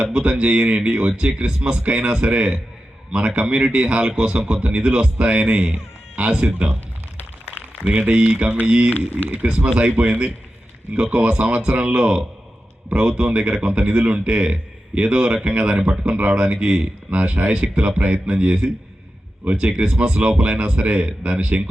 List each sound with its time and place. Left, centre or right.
0.0 s speech: centre
7.2 s a sound: left
7.9 s speech: right
8.9 s speech: left
9.3 s speech: right
16.1 s speech: right